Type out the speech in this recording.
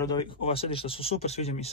Ova sedišta su super, sviđa mi se.